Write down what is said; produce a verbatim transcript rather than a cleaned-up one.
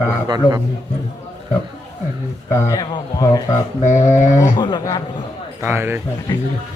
กราบลง ครับอันนี้กราบพ่อกราบแม่ ตายเลย ภาษี